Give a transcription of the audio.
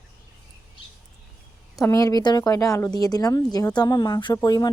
তো আমি এর ভিতরে কয়টা আলু দিয়ে দিলাম, যেহেতু আমার মাংসর পরিমাণ।